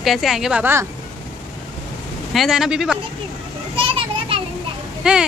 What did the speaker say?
कैसे आएंगे बाबा? हैं ज़ैनब बीबी? हैं।